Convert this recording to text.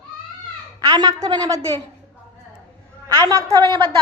আর মাখতে হবে না, এবার দে। আর মাখতে হবে না, এবার দাও।